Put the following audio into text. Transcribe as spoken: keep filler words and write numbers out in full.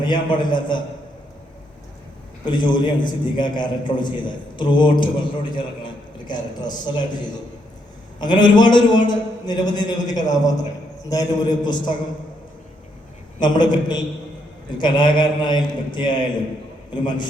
അറിയാൻ പാടില്ലാത്ത ഒരു ജോലിയാണ് സിദ്ദിഖ് ആ ക്യാരക്ടറോട് ചെയ്തത്. ത്രൂ ഔട്ട് വെള്ളമൊടിച്ചിറക്കണ ഒരു ക്യാരക്ടർ അസലായിട്ട് ചെയ്തു. അങ്ങനെ ഒരുപാട് ഒരുപാട് നിരവധി നിരവധി കഥാപാത്രങ്ങൾ. എന്തായാലും ഒരു പുസ്തകം നമ്മുടെ പിന്നിൽ ഒരു കലാകാരനായാലും വ്യക്തിയായാലും ഒരു മനുഷ്യ.